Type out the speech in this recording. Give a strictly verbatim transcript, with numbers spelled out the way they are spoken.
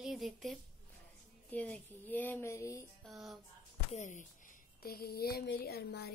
चलिए देखते हैं। ये देखिए, ये है मेरी देखिए ये मेरी अलमारी।